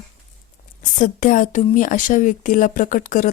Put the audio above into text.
सध्या तुम्ही अशा व्यक्तीला प्रकट करत.